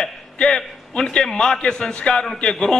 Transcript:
कि उनके माँ के संस्कार, उनके गुरुओं।